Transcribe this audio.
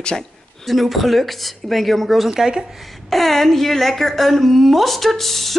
Zijn. De noep gelukt. Ik ben Gilmore Girls aan het kijken. En hier lekker een mosterdsoep.